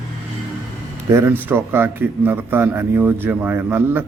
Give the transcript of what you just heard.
parent സ്റ്റോക്കാക്കി നിർത്താൻ അനുയോജ്യമായ നല്ല